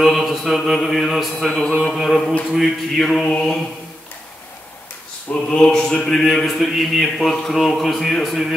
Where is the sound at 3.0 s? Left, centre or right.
Centre.